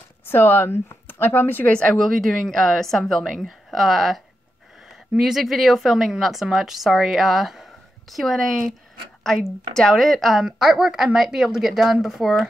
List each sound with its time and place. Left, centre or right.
0.3 s speech: left
1.7 s a woman's voice: centre
2.2 s a woman's voice: centre
10.4 s speech: centre